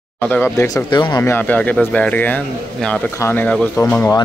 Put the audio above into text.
यहाँ तक आप देख सकते हो, हम यहाँ पे आके बस बैठ गए हैं। यहाँ पे खाने का कुछ तो मंगवा।